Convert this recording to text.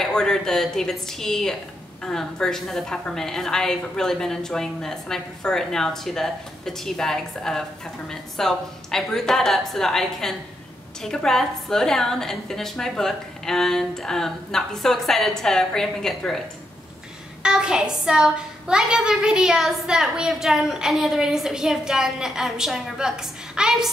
I ordered the DavidsTea version of the peppermint, and I've really been enjoying this, and I prefer it now to the tea bags of peppermint. So I brewed that up so that I can take a breath, slow down, and finish my book, and not be so excited to hurry up and get through it. Okay, so like other videos that we have done, any other videos that we have done showing our books, I am